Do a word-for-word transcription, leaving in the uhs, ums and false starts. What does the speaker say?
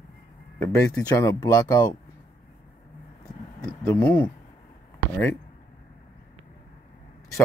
They're basically trying to block out the, the moon. All right. So.